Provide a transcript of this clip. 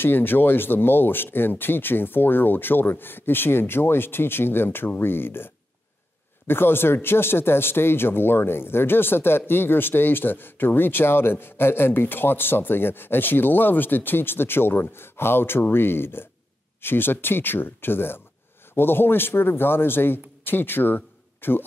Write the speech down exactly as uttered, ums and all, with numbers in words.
She enjoys the most in teaching four-year-old children is she enjoys teaching them to read. Because they're just at that stage of learning. They're just at that eager stage to, to reach out and, and, and be taught something. And, and she loves to teach the children how to read. She's a teacher to them. Well, the Holy Spirit of God is a teacher to